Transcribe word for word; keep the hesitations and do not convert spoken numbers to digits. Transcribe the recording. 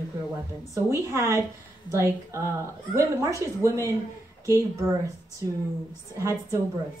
Nuclear weapons. So we had like uh, women, Marshallese women gave birth to, had stillbirths.